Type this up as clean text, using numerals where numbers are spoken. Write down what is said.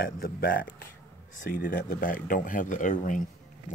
At the back, seated at the back. Don't have the O-ring.